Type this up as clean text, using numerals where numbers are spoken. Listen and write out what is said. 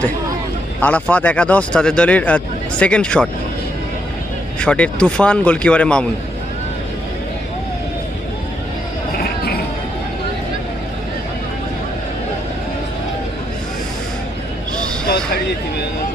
আরাফাত একাদশ তাদের দলের সেকেন্ড শট, শটের তুফান, গোলকিপারে মামুন।